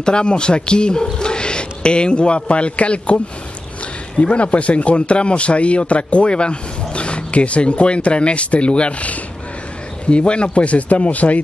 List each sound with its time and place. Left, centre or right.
0.0 s a man's voice: left
4.2 s a man's voice: left